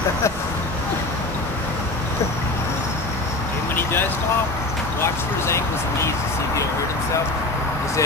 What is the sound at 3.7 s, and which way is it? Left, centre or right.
Vehicle, left.